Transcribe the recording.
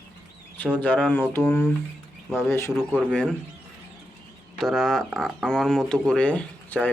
So যারা নতুনভাবে শুরু করবেন তারা আমার মতো করে চাই।